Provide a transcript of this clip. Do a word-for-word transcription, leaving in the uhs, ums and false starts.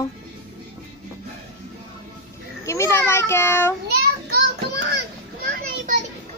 Give me that, Michael. No, go, come on. Come on, everybody.